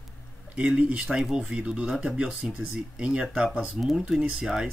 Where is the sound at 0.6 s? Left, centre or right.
Centre.